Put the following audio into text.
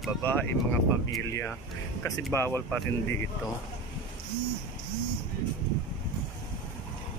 Babae, mga pamilya, kasi bawal pa rin dito.